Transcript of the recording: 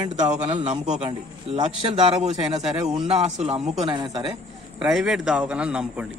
దవాఖానాలు నమ్ముకోకండి. లక్షలు దారబోసి అయినా సరే, ఉన్న ఆస్తులు అమ్ముకొని అయినా సరే ప్రైవేట్ దవాఖానాలు నమ్ముకోండి.